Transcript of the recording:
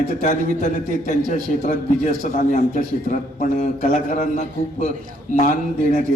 तर त्यानिमित्ताने ते त्यांच्या क्षेत्रात बिझी असतात, आम्ही आमच्या क्षेत्रात. पण कलाकारांना खूप मान देण्यात येतो.